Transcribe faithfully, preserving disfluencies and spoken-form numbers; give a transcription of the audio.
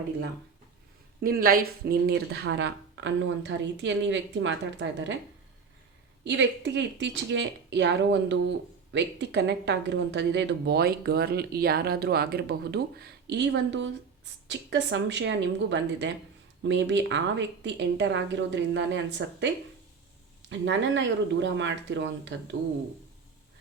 ಮಾಡಿಲ್ಲ. ನಿನ್ನ ಲೈಫ್ ನಿನ್ನ ನಿರ್ಧಾರ ಅನ್ನುವಂಥ ರೀತಿಯಲ್ಲಿ ಈ ವ್ಯಕ್ತಿ ಮಾತಾಡ್ತಾ ಇದ್ದಾರೆ. ಈ ವ್ಯಕ್ತಿಗೆ ಇತ್ತೀಚೆಗೆ ಯಾರೋ ಒಂದು ವ್ಯಕ್ತಿ ಕನೆಕ್ಟ್ ಆಗಿರುವಂಥದ್ದಿದೆ. ಇದು ಬಾಯ್, ಗರ್ಲ್ ಯಾರಾದರೂ ಆಗಿರಬಹುದು. ಈ ಒಂದು ಚಿಕ್ಕ ಸಂಶಯ ನಿಮಗೂ ಬಂದಿದೆ. ಮೇ ಬಿ ಆ ವ್ಯಕ್ತಿ ಎಂಟರ್ ಆಗಿರೋದ್ರಿಂದಾನೇ ಅನಿಸತ್ತೆ ನನ್ನನ್ನು ಇವರು ದೂರ ಮಾಡ್ತಿರುವಂಥದ್ದು.